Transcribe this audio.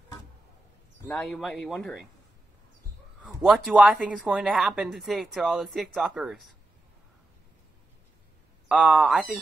Now you might be wondering, what do I think is going to happen to all the TikTokers? I think